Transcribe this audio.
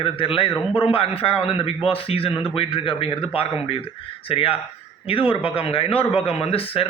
தெரியல. இது ரொம்ப ரொம்ப அன்ஃபேராக வந்து இந்த Bigg Boss season வந்து போயிட்டுருக்கு அப்படிங்கிறது பார்க்க முடியுது. சரியா? இது ஒரு பக்கம்ங்க. இன்னொரு பக்கம் வந்து.